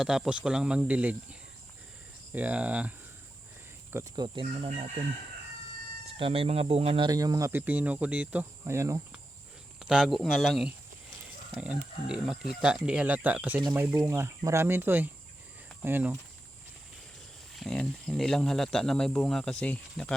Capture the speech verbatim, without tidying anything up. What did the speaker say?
Tapos ko lang magdilig. Kaya ikot-ikotin muna natin. Saka may mga bunga na rin yung mga pipino ko dito. Ayan oh. Tago nga lang eh. Ayan, hindi makita, hindi halata kasi na may bunga. Marami ito eh. Ayan oh. Ayan, hindi lang halata na may bunga kasi naka